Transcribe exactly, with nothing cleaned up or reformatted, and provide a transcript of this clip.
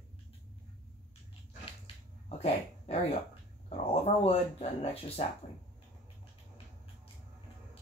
Okay, there we go. Got all of our wood and an extra sapling.